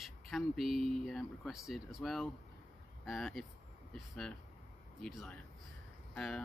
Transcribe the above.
Can be requested as well if you desire.